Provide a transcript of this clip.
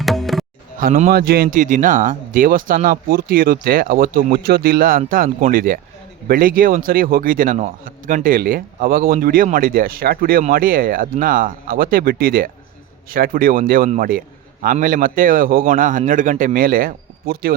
ಹನುಮ ಜಯಂತಿ ದಿನ ದೇವಸ್ಥಾನ ಪೂರ್ತಿ ಇರುತ್ತೆ, ಅವತ್ತು ಮುಚ್ಚೋದಿಲ್ಲ ಅಂತ ಅಂದ್ಕೊಂಡಿದ್ದೆ. ಬೆಳಿಗ್ಗೆ ಒಂದ್ಸರಿ ಹೋಗಿದ್ದೆ ನಾನು 10 ಗಂಟೆಯಲ್ಲಿ. ಆವಾಗ ಒಂದು ವಿಡಿಯೋ ಮಾಡಿದ್ದೆ, ಶಾರ್ಟ್ ವಿಡಿಯೋ ಮಾಡಿ ಅದನ್ನ ಅವತ್ತೇ ಬಿಟ್ಟಿದ್ದೆ. ಶಾರ್ಟ್ ವಿಡಿಯೋ ಒಂದೇ ಒಂದು ಮಾಡಿ. ಆಮೇಲೆ ಮತ್ತೆ ಹೋಗೋಣ 12 ಗಂಟೆ ಮೇಲೆ ಪೂರ್ತಿ.